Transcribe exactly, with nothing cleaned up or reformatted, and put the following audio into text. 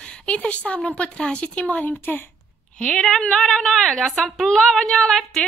Ideš sa mnom potražiti, molim te. Idem, naravno, jer ja sam plavanja leptir.